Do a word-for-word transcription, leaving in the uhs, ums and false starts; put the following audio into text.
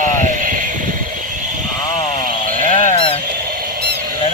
Oh, yeah.